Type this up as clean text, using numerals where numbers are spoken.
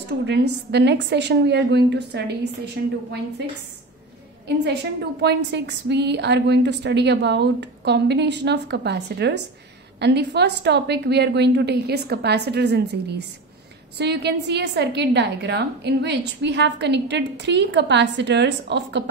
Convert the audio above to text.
Students, the next session we are going to study is session 2.6. In session 2.6 we are going to study about combination of capacitors, and the first topic we are going to take is capacitors in series. So you can see a circuit diagram in which we have connected three capacitors of